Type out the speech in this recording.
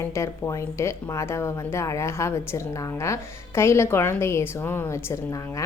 Centre point மாதாவை வந்து அழகாக வச்சுருந்தாங்க. கையில் குழந்தை இயேசுவும் வச்சுருந்தாங்க.